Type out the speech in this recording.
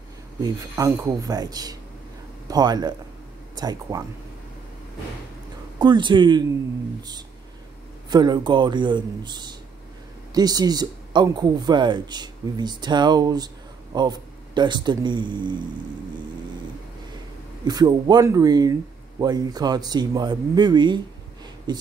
With Uncle Vag. Pilot, take one. Greetings, fellow Guardians. This is Uncle Vag with his Tales of Destiny. If you're wondering why you can't see my Mui, it's